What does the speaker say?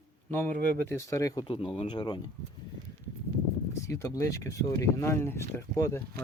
Номер вибитий в старих отут на лонжероні. Всі таблички, все оригінальне, штрих-коди.